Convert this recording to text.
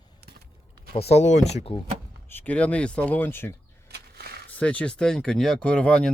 По салончику. Шкіряний салончик. Все чистенько, ніякої рвані.